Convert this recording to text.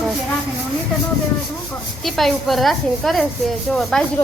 Teapoy ઉપર રાખીને કરે છે. જો બાજરો.